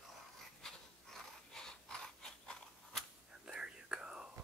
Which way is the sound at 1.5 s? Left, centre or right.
Centre.